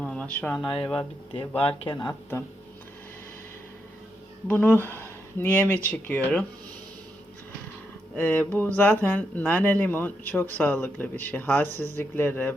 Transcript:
Ama şu an ayva bitti. Varken attım. Bunu niye mi çekiyorum? Bu zaten nane limon çok sağlıklı bir şey. Halsizliklere,